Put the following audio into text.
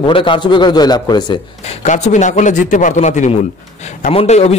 ভোটে কারচুপি করে জয়লাভ করেছে। কারচুপি না করলে জিততে পারত না তৃণমূল, এমনটাই অভিযোগ।